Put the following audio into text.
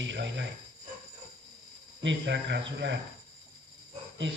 400 ไร่ นี่สาขาสุราษฎร์ นี่